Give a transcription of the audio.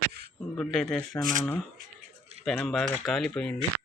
గుడ్డు అయితే వేస్తున్నాను. పెనం బాగా కాలిపోయింది.